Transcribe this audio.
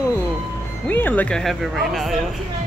We in liquor heaven right now, yo.